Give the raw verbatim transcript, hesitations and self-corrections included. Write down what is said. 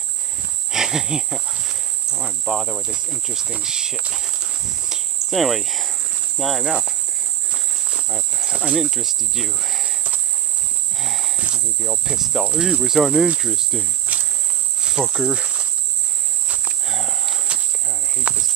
Yeah. I don't want to bother with this interesting shit. So anyway, not enough. I've uninterested you. You'd be all pissed off. He was uninteresting. Fucker. God, I hate this.